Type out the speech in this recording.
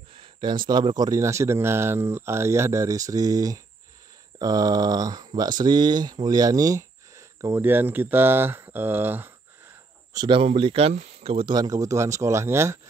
Dan setelah berkoordinasi dengan ayah dari Sri, Mbak Sri Mulyani, kemudian kita sudah membelikan kebutuhan-kebutuhan sekolahnya.